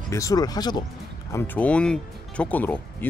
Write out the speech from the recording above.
매수를 하셔도 참 좋은 조건으로.